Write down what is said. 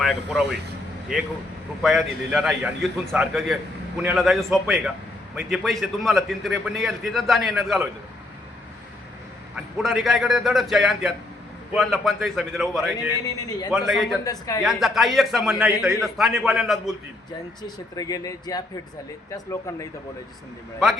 माझ्याकडे पुरावे, एक रुपया दिलेला नाही. आणि इथून सारखं जे पुण्याला जायचं सोपं आहे का? मग ते पैसे तुम्हाला 3 53 गेले, त्याच्यात जाण्या येण्यात घालवायचं. आणि पुढारी काय करते, दडपशाही आणत्यात. कोणाला पंचायत समितीला उभं राहायचे, नाही, यांचा कोणाला संबंधच काय आहे? यांचा काही एक संबंध नाही इथं. इथं स्थानिकवाल्यांनाच बोलतील. ज्यांचे क्षेत्र गेले, जे अफेक्ट झाले, त्याच लोकांना इथं बोलायची संधी मिळाली. बाकी.